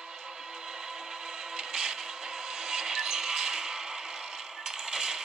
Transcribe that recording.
(no speech)